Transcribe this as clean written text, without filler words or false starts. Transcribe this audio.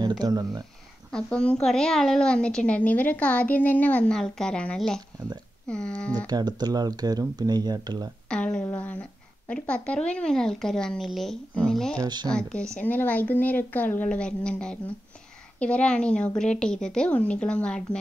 എടുത്തുകൊണ്ട് വന്നത്. അപ്പം കുറേ ആളുകൾ വന്നിട്ടുണ്ടായിരുന്നു. ഇവരൊക്കെ ആദ്യം തന്നെ വന്ന ആൾക്കാരാണല്ലേ? അതെ, ഇതൊക്കെ അടുത്തുള്ള ആൾക്കാരും പിന്നെ ഈ ആട്ടുള്ള ആളുകളുമാണ്. ഒരു 60-ന് മേലെ ആൾക്കാർ വന്നില്ലേ ഇന്നലെ? അത്യാവശ്യം. ഇന്നലെ വൈകുന്നേരമൊക്കെ ആളുകൾ വരുന്നുണ്ടായിരുന്നു. ഇവരാണ് ഇനോഗ്രേറ്റ് ചെയ്തത്, ഉണ്ണിക്കുളം വാർഡ്.